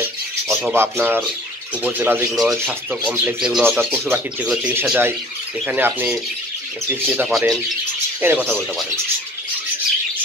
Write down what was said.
অথবা আপনার উপজেলা যেগুলো স্বাস্থ্য কমপ্লেক্স যেগুলো অর্থাৎ পশু পাখির যেগুলো চিকিৎসা দেয়, এখানে আপনি টিপস নিতে পারেন, এখানে কথা বলতে পারেন।